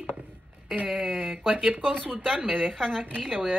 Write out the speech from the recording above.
Cualquier consulta me dejan aquí, le voy a